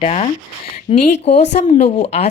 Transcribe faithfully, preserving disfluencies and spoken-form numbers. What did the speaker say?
నీ కోసం నువ్వు.